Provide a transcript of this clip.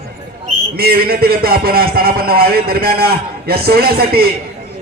मी विनंती करतो, आपण स्थानापन्न व्हावे. दरम्यान या सोहळ्यासाठी.